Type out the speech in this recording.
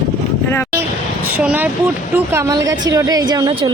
আর Sonarpur two Kamalgachhi রোডে এই যে আমরা চলে।